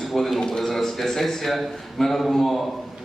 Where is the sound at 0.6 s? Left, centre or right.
Centre.